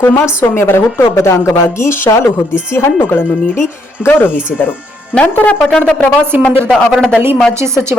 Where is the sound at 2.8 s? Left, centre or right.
Left.